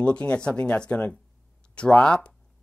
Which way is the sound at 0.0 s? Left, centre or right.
Centre.